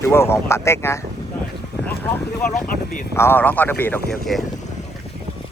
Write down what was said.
Festival ของป่าเต็กนะ ร็อกเรียกว่า Rock on the Beach อ๋อ Rock on the Beach โอเค โอเค.